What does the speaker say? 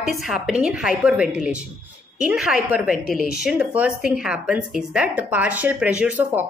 Is happening in hyperventilation? In hyperventilation, the first thing happens is that the partial pressures of